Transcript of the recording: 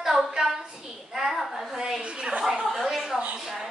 到金錢啦，同埋佢哋完成唔到嘅夢想。